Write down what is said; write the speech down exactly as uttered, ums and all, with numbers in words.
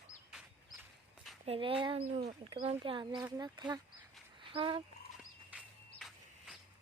ไปแล้วหนูกำลังจะอาบน้ำนะครับ